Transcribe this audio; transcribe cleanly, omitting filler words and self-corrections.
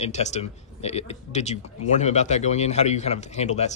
And test him. Did you warn him about that going in? How do you kind of handle that?